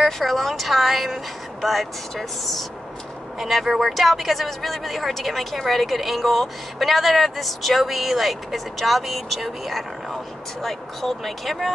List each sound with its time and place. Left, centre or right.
0.0 s speech: centre